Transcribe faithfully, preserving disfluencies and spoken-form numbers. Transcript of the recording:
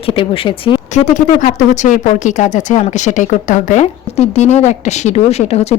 খেতে বসেছি। খেতে খেতে ভাবতে হচ্ছে এরপর কি কাজ আছে, আমাকে সেটাই করতে হবে। প্রতিদিনের একটা শিডিউল, সেটা হচ্ছে।